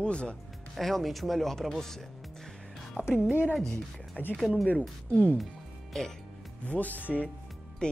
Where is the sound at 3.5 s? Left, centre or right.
Centre.